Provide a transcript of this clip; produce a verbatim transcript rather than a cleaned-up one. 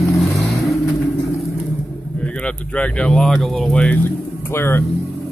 You're gonna have to drag that log a little ways to clear it.